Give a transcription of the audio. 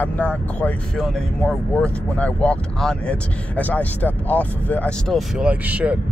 I'm not quite feeling any more worth when I walked on it. As I step off of it, I still feel like shit.